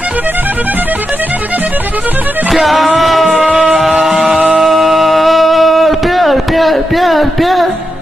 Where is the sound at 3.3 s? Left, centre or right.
Right.